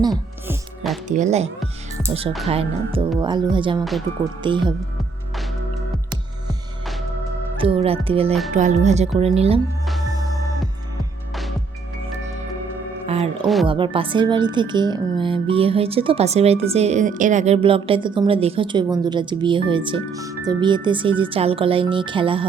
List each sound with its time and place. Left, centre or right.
0.0 s music: centre
1.0 s speech: centre
7.6 s speech: centre
10.1 s music: centre
13.1 s music: centre
13.7 s speech: centre